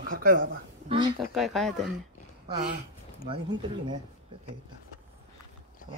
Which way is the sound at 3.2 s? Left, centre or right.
Centre.